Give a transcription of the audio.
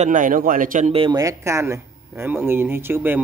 Chân này nó gọi là chân BMS can này. Đấy, mọi người nhìn thấy chữ.